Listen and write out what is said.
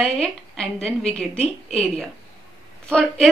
it and then we get the area. For